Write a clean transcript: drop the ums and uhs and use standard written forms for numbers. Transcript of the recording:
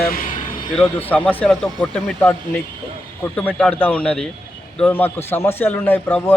ఈరోజు సమస్యలతో కొట్టుమిట్టాడుతూ ఉన్నది. ఈరోజు మాకు సమస్యలు ఉన్నాయి ప్రభు.